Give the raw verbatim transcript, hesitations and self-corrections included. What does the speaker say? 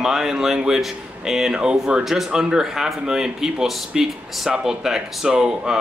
Mayan language, and over just under half a million people speak Zapotec. So uh,